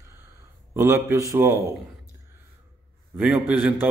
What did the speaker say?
Olá pessoal, venho apresentar